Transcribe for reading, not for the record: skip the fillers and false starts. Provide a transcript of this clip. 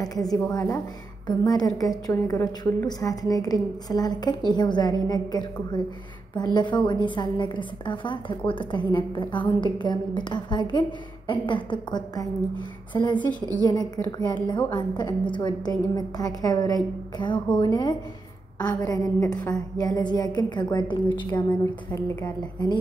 ከዚህ በኋላ በማደርጋቸው ነገሮች ሁሉ ሳትነግሪኝ ስላልከኝ ይሄው ዛሬ ነገርኩህ። ባለፈው እኔ ሳልነግር ስጠፋ ተቆጥተህ ነበር። አሁን ድጋሚ ብጠፋ ግን እንዳትቆጣኝ። ስለዚህ እየነገርኩ ያለው አንተ የምትወደኝ የምታከብረኝ ከሆነ አብረን እንጥፋ፣ ያለዚያ ግን ከጓደኞች ጋር መኖር ትፈልጋለህ። እኔ።